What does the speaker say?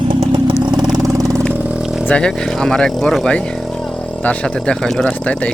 যাই হোক, আমার এক বড় ভাই, তার সাথে দেখা হইলো রাস্তায়, তাই।